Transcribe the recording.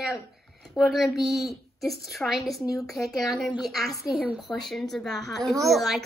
We're gonna be just trying this new cake, and I'm gonna be asking him questions about how if he likes.